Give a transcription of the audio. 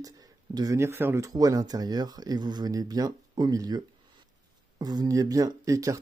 De venir faire le trou à l'intérieur et vous venez bien au milieu. Vous venez bien écarter.